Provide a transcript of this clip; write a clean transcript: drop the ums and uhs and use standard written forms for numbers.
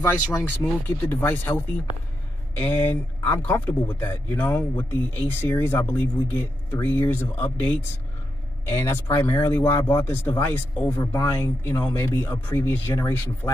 Device running smooth, keep the device healthy, and I'm comfortable with that. You know, with the A series, I believe we get 3 years of updates, and that's primarily why I bought this device over buying, you know, maybe a previous generation.